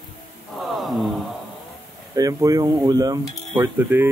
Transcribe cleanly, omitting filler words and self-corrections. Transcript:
Ayan po yung ulam for today.